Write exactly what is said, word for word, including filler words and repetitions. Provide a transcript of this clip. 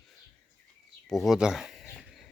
Погода.